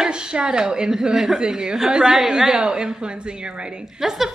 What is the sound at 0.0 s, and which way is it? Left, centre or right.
A woman's voice, right.